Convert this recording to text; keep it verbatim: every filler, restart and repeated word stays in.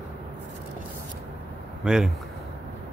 Miren.